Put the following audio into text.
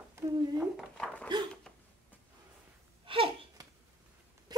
Hey!